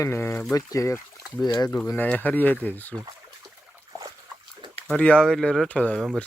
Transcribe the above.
ને બચ્ચે એક બે આગળ ને અહીંયા હરિયા હતી. શું હરિયા આવે એટલે રઠો આવે અંબર.